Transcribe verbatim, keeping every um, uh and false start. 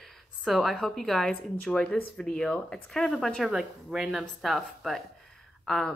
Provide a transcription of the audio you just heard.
So I hope you guys enjoyed this video. It's kind of a bunch of like random stuff, but um,